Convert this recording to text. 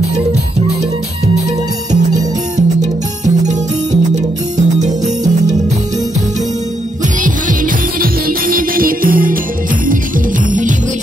(no speech)